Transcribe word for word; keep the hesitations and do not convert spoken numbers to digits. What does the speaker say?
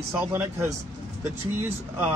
Salt on it because the cheese. Uh,